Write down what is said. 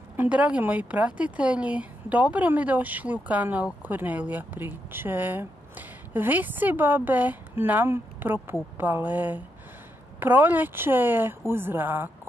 Dragi moji pratitelji, dobro mi došli u kanal Kornelija Priče. Visibabe nam propupale. Proljeće je u zraku.